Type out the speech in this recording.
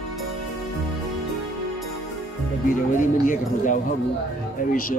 بە بیرەوەری من یەک ڕووداو هەبوو، ئەویش.